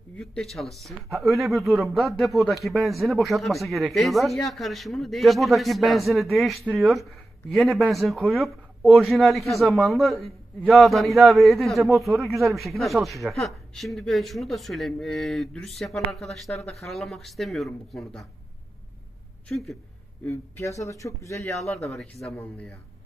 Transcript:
Yükte çalışsın. Ha, öyle bir durumda depodaki benzini boşaltması gerekiyorlar. Benzin yağ karışımını değiştirmesi Depodaki benzini değiştiriyor. Yeni benzin koyup orijinal iki zamanlı yağdan ilave edince motoru güzel bir şekilde çalışacak. Ha, şimdi ben şunu da söyleyeyim. Dürüst yapan arkadaşları da karalamak istemiyorum bu konuda. Çünkü piyasada çok güzel yağlar da var iki zamanlı yağ.